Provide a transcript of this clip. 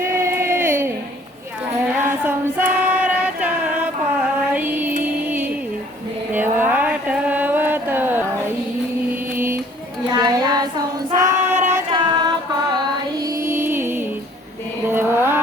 या संसाराच्या पायी देव आठवत आई, या संसाराच्या पायी देव.